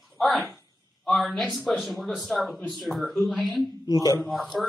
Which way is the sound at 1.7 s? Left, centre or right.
Centre.